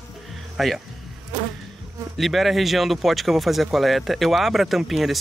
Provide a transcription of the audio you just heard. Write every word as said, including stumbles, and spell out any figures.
Aí, ó. Libera a região do pote que eu vou fazer a coleta. Eu abro a tampinha desse